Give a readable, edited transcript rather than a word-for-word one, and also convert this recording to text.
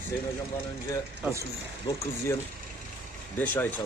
Hüseyin Hocam'dan önce 9 yıl 5 ay çalıştım.